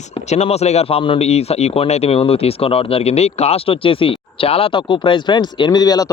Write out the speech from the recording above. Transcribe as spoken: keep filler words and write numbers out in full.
చిన్న మొసలి గారి ఫామ్ నుండి ఈ ఈ కోడిని అయితే మీ ముందుకు తీసుకొని రావడం జరిగింది. కాస్ట్ వచ్చేసి చాలా తక్కువ ప్రైస్ ఫ్రెండ్స్, ఎనిమిది వేల.